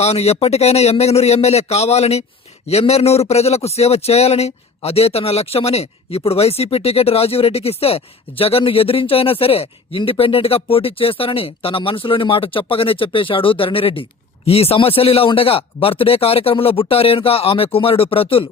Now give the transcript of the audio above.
తాను ఎప్పటికైనా ఎమ్మిగనూరు ఎమ్మెల్యే కావాలని, ఎమ్మిగనూరు ప్రజలకు సేవ చేయాలని అదే తన లక్ష్యమని, ఇప్పుడు వైసీపీ టికెట్ రాజీవ్ రెడ్డికి ఇస్తే జగన్ను ఎదిరించైనా సరే ఇండిపెండెంట్ గా పోటీ చేస్తానని తన మనసులోని మాట చెప్పగానే చెప్పేశాడు ధరణిరెడ్డి. ఈ సమస్యలు ఇలా ఉండగా బర్త్డే కార్యక్రమంలో బుట్టా రేణుక, ఆమె కుమారుడు ప్రతుల్